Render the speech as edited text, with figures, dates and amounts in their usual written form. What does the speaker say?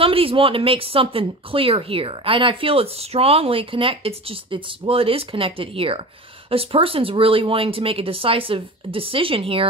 Somebody's wanting to make something clear here. And I feel it's strongly connected. It is connected here. This person's really wanting to make a decisive decision here.